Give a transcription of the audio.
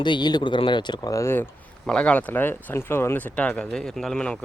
Yield கொடுக்குற மாதிரி வச்சுருக்கோம். அதாவது மழை காலத்தில் சன்ஃப்ளவர் வந்து செட் ஆகாது. இருந்தாலுமே நமக்கு.